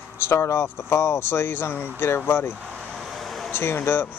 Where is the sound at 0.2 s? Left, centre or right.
Left.